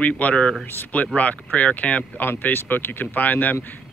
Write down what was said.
Sweetwater Split Rock Prayer Camp on Facebook. You can find them.